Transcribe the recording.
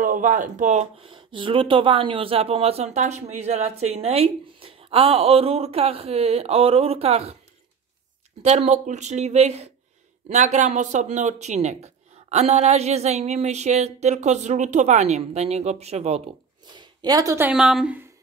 Po zlutowaniu za pomocą taśmy izolacyjnej, a o rurkach termokurczliwych nagram osobny odcinek. A na razie zajmiemy się tylko zlutowaniem danego przewodu. Ja tutaj mam.